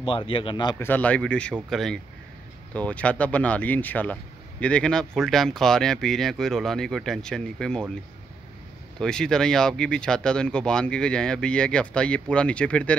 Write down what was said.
मार दिया करना, आपके साथ live video show करेंगे। तो छत अब बना लिए इंशाल्लाह। ये देखें ना, फुल टाइम खा रहे हैं, पी रहे हैं, कोई रोला नहीं, कोई टेंशन नहीं, कोई मोल नहीं। तो इसी तरह ही आपकी भी छत है तो इनको बांध के जाएँ। अभी यह है कि हफ्ता ये पूरा नीचे फिरते।